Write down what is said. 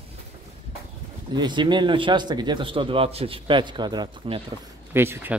Здесь земельный участок где-то 125 квадратных метров. Весь участок.